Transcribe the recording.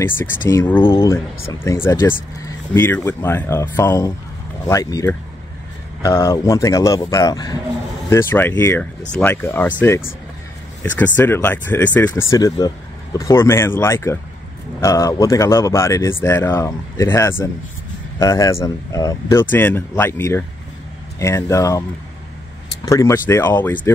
2016 rule and some things I just metered with my phone, light meter. One thing I love about this right here, this Leica R6, is considered like, they say it's considered the poor man's Leica. One thing I love about it is that it has an built-in light meter, and pretty much they're